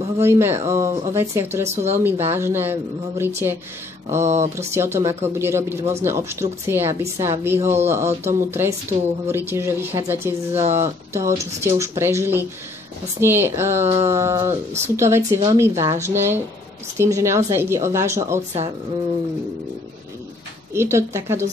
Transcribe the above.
Hovoríme o veciach, ktoré sú veľmi vážne. Hovoríte proste o tom, ako bude robiť rôzne obštrukcie, aby sa vyhol tomu trestu. Hovoríte, že vychádzate z toho, čo ste už prežili. Vlastne sú to veci veľmi vážne s tým, že naozaj ide o vášho otca. Je to taká dosť